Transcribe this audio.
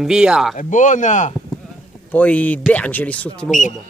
Via. È buona. Poi De Angelis, ultimo uomo.